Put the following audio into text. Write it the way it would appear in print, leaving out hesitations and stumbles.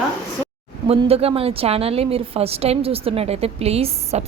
ముందుగా మన ఛానల్ని మీరు ఫస్ట్ టైం చూస్తున్నట్టయితే ప్లీజ్.